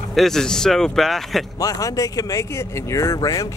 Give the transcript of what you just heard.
This is so bad. My Hyundai can make it and your Ram